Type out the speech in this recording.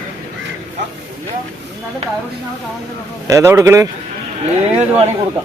ഏതാ കൊടുക്കണ്? ഏത് വേണമെങ്കിൽ കൊടുക്കാം.